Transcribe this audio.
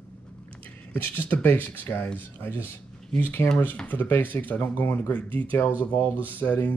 It's just the basics, guys. I just use cameras for the basics. I don't go into great details of all the settings.